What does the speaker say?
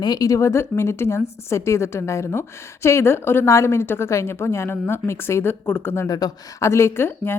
20 minute ഞാൻ set ചെയ്തിട്ടുണ്ടായിരുന്നു. പക്ഷേ ഇത് ഒരു 4 മിനിറ്റൊക്കെ കഴിഞ്ഞപ്പോൾ ഞാനൊന്ന് മിക്സ് ചെയ്ത് കൊടുക്കുന്നുണ്ട് കേട്ടോ. അതിലേക്ക് ഞാൻ